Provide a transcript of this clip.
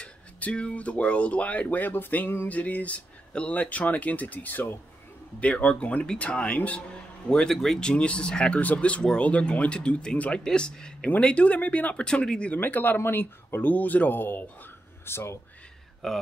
To the world wide web of things, it is an electronic entity. So there are going to be times where the great geniuses, hackers of this world are going to do things like this. And when they do, there may be an opportunity to either make a lot of money or lose it all. So,